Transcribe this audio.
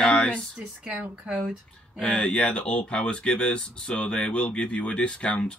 Guys. Discount code. Yeah, that Allpowers give us, so they will give you a discount.